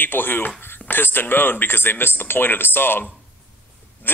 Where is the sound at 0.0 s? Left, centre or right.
Left.